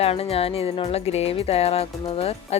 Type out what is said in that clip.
ആണ് ഞാൻ ഇതിനുള്ള ഗ്രേവി തയ്യാറാക്കുന്നത്.